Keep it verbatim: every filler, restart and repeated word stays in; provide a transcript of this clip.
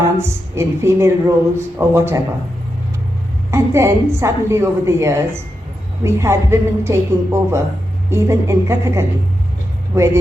Dance in female roles or whatever. And then suddenly over the years, we had women taking over even in Kathakali, where they